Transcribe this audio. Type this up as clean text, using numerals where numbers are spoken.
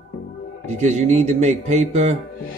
Because you need to make paper.